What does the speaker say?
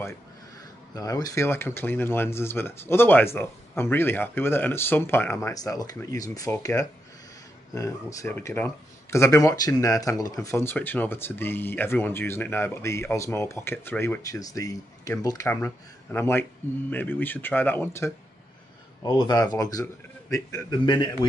Wipe. So I always feel like I'm cleaning lenses with this. Otherwise, though, I'm really happy with it. And at some point, I might start looking at using 4K. We'll see how we get on. Because I've been watching Tangled Up in Fun, switching over to the, everyone's using it now, but the Osmo Pocket 3, which is the gimbaled camera. And I'm like, maybe we should try that one too. All of our vlogs, the minute we